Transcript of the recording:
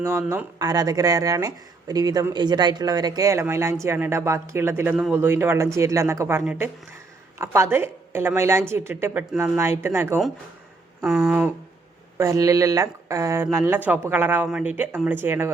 ഒന്നും ആരാധകരേറെയാണ്. ഒരുവിധം ഏജ്ഡായിട്ടുള്ളവരൊക്കെ ഇലമൈലാഞ്ചിയാണ് ഇടുക, ബാക്കിയുള്ളതിലൊന്നും വുളുവിന്റെ വെള്ളം ചേരില്ല എന്നൊക്കെ പറഞ്ഞിട്ട്. അപ്പോൾ അത് ഇലമൈലാഞ്ചി ഇട്ടിട്ട് പെട്ടെന്ന് നന്നായിട്ട് നഖവും വിരലിലെല്ലാം നല്ല ചുവപ്പ് കളറാവാൻ വേണ്ടിയിട്ട് നമ്മൾ ചെയ്യേണ്ട.